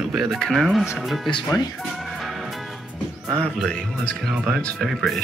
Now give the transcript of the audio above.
Little bit of the canal. Let's have a look this way. Lovely. All those canal boats, very British.